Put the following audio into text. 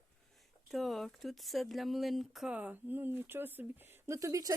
Так, тут все для млинка. Ну, нічого собі. Ну, тобі.